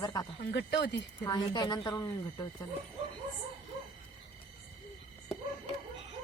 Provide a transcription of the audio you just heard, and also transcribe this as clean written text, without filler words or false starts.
बरं का आता. घट्ट होती. हा, हे काय नंतर घट्ट होत चालेल.